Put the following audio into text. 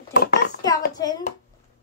Take the skeleton.